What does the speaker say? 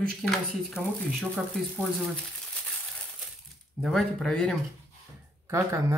Крючки носить, кому-то еще как-то использовать. Давайте проверим, как она.